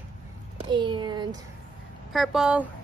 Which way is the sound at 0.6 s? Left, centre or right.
Centre.